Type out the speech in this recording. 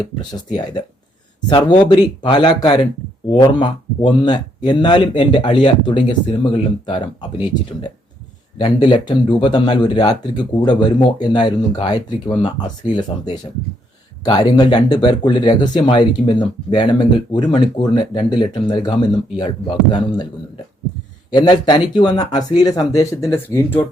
പ്രശസ്തിയായത്. സർവോപരി പാലാക്കാരൻ, ഓർമ്മ, ഒന്ന്, എന്നാലും എന്റെ അളിയ തുടങ്ങിയ സിനിമകളിലും താരം അഭിനയിച്ചിട്ടുണ്ട്. 2 ലക്ഷം രൂപ തന്നാൽ ഒരു രാത്രിക്ക് കൂടെ വരുമോ എന്നായിരുന്നു ഗായത്രിക്ക് വന്ന അശ്ലീല സന്ദേശം. കാര്യങ്ങൾ രണ്ടു പേർക്കുള്ളിൽ രഹസ്യമായിരിക്കുമെന്നും വേണമെങ്കിൽ ഒരു മണിക്കൂറിന് 2 ലക്ഷം നൽകാമെന്നും ഇയാൾ വാഗ്ദാനവും നൽകുന്നുണ്ട്. എന്നാൽ തനിക്ക് വന്ന അശ്ലീല സന്ദേശത്തിന്റെ സ്ക്രീൻഷോട്ട്.